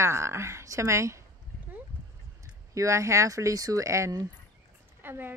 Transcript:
ใช่ไหม You are half Lisu and American.